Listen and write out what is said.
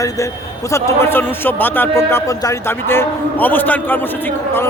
75% উৎসব ভাতার প্রজ্ঞাপন জারির দাবিতে অবস্থান কর্মসূচি পালন।